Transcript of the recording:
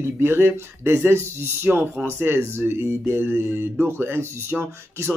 Libéré des institutions françaises et d'autres institutions qui sont